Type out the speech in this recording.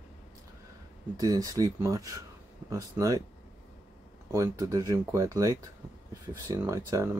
Didn't sleep much last night. Went to the gym quite late, if you've seen my tournament.